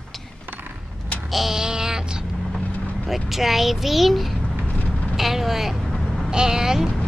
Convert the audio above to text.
And we're driving, and